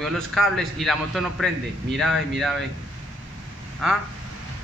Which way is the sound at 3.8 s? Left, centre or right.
Centre.